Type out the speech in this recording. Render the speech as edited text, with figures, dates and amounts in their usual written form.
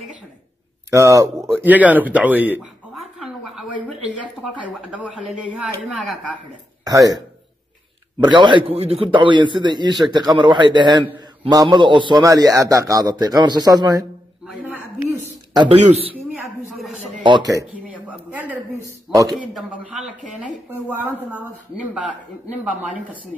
Iga xidhay. Iyagaana ku dacweeyey. Warkan way wixii yarta kolkay wacdaba waxaa laleeyahay, haa, ilmahaagaa kaa xidhay. Haye, marka waxay idinku dacweeyeen, siday ii sheegtay Qamar, waxay dhaheen maamada oo Soomaaliya aadaa qaadatay. Qamar, soo saas maaha? Ilmaha abuse. Abuse. Kiimiya abuse garayso. Okay. Kiimiya ku abuse. Elder abuse. Markii dambe maxaa la keenay? Way waalanta maamada. Nin baa maalin kasta.